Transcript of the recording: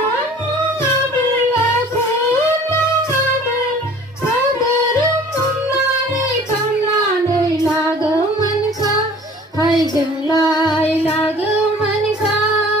नङाबोला नङाबोला सादोर हमनानै बामनानै लागौमोनखा, हायजोंलाय लागौमोनखा।